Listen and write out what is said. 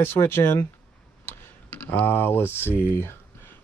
Switch in. Let's see.